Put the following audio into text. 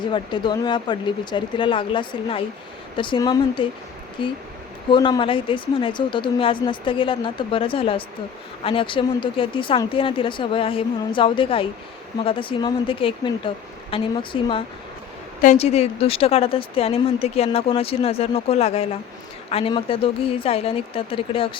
वाटते, दोन वेळा पडली बिचारी, तिला लागलं असेल ना आई. तर सीमा म्हणते की हो ना, मलाही तेच म्हणायचं होतं, तुम्ही आज नसतं गेलात ना तर बरं झालं असतं. आणि अक्षय म्हणतो की ती सांगते ना तिला सवय आहे म्हणून, जाऊ दे का आई. मग आता सीमा म्हणते की एक मिनटं. आणि मग सीमा त्यांची ती दुष्ट काढत असते आणि म्हणते की यांना कोणाची नजर नको लागायला. आणि मग त्या दोघीही जायला निघतात. तर इकडे अक्षय.